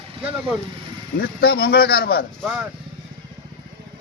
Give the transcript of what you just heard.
गेलं भरून. नुसता भोंगळ कारभार. बस.